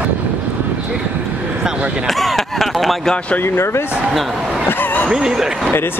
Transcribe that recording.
It's not working out. Oh my gosh, are you nervous? No. Me neither. It is.